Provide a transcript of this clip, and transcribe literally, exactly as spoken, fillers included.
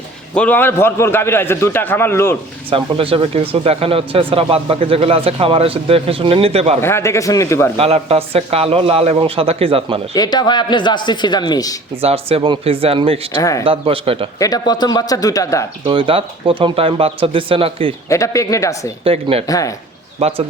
গরু আমার ভরপুর গাভী রয়েছে, দুটা খামার লোড। স্যাম্পল হিসেবে কিছু দেখানো হচ্ছে, এছাড়া বাদ বাকি যেগুলো আছে খামার এসে দেখে শুনে নিতে পারবে। হ্যাঁ, দেখে শুনে নিতে পারবে। কালারটা হচ্ছে কালো, লাল এবং সাদা, কি জাত মানে? এটা ভাই আপনি জার্সি ফ্রিজিয়ান মিশ। জার্সি এবং ফিজিয়ান মিক্সড। হ্যাঁ। দাঁত বয়স কয়টা? এটা প্রথম বাচ্চা, দুটা দাঁত। দুই দাঁত, প্রথম টাইম বাচ্চা দিচ্ছে নাকি? এটা প্রেগনেন্ট আছে। প্রেগনেন্ট। হ্যাঁ। বাচ্চা।